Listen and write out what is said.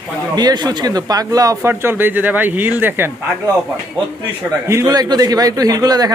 বিয়ের সুচ কিন্তু পাগলা অফার চলবে। এই যে ভাই হিল দেখেন, পাগলা অফার 3200 টাকা। হিলগুলো একটু দেখি ভাই, একটু হিলগুলো দেখেন।